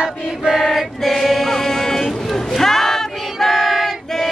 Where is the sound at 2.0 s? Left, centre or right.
Centre.